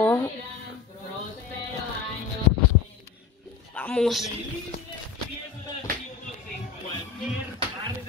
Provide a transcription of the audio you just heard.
Vamos.